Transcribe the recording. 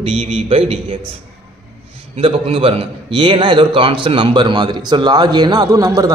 Dv by dx. இந்த பக்கம் இங்க பாருங்க, ஏனா ஏதோ ஒரு கான்ஸ்டன்ட் நம்பர் மாதிரி. ஸோ லாக் ஏனா அதுவும் நம்பர் தான்.